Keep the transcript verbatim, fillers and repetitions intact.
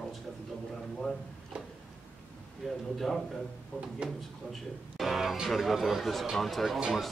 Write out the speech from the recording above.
It's got the double down the line. Yeah, no doubt at that point in the game, it's a clutch hit. Um, try to go out there and pitch the contact as much.